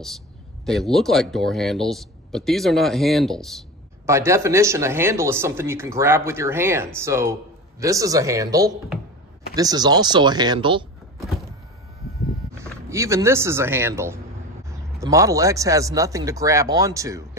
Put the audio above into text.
They look like door handles, but these are not handles. By definition, a handle is something you can grab with your hand. So this is a handle. This is also a handle. Even this is a handle. The Model X has nothing to grab onto.